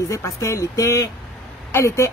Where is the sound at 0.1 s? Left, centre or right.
Left.